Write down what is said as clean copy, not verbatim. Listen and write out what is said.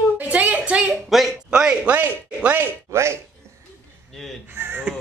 Wait, take it, take it. Wait, wait, wait, wait, wait. Dude.